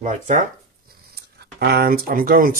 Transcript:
Like that. And I'm going